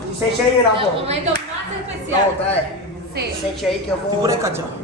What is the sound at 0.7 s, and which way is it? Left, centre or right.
Speech, centre.